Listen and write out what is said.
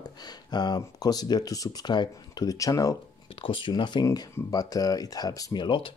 Consider to subscribe to the channel. It costs you nothing, but it helps me a lot.